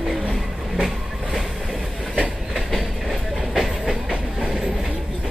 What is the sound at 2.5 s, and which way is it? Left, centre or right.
Train, centre.